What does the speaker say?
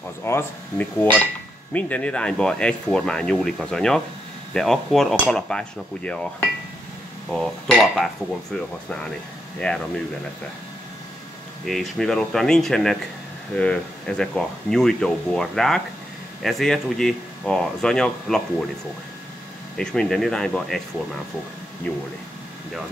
Az az, mikor minden irányba egyformán nyúlik az anyag, de akkor a kalapácsnak ugye a talpát fogom felhasználni erre a műveletre. És mivel ottan nincsenek ezek a nyújtó bordák, ezért ugye az anyag lapulni fog, és minden irányba egyformán fog nyúlni. De az